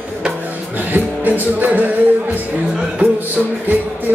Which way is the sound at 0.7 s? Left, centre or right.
Right.